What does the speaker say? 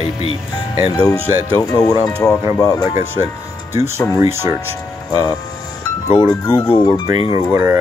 May be. And those that don't know what I'm talking about, like I said, do some research. Go to Google or Bing or whatever.